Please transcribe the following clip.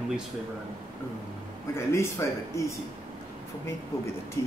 Least favorite item. Okay, least favorite, easy. For me, will be the tea.